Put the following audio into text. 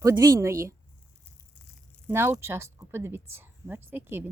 Подвійної. На участку, подивіться, бачите, який він.